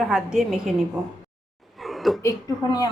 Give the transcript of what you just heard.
হাত দিয়ে মেখে নিব। তো একটুখানি।